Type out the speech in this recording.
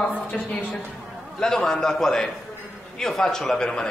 Z wcześniejszych. La domanda qual è? Io faccio la permanenza.